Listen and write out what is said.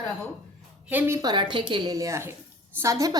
आहो. हे मी पराठे केलेले आहे, साधे.